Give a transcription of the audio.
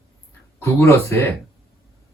구글어스에.